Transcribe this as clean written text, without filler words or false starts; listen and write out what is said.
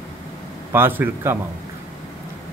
Pus will come out.